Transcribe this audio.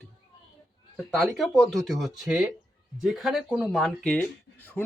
তালিকা পদ্ধতি হচ্ছে যেখানে কোনো মানকে